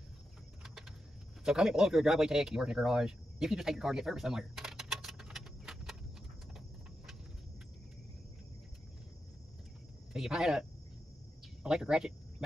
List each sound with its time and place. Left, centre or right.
1.4 s speech: centre
10.1 s speech: centre